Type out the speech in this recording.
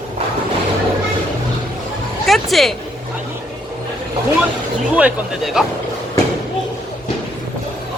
그치? 공은 들고 갈 건데 내가?